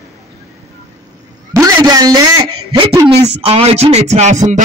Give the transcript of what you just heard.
Bu nedenle hepimiz ağacın etrafında.